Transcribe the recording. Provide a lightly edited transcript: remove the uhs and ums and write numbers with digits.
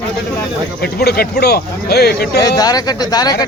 ಕಟ್ಬಿಡು ಕಟ್ಬಿಡು, ಏಯ್ ಕಟ್ಟು. ದಾರ ಕಟ್ಟು, ದಾರ ಕಟ್ಟು.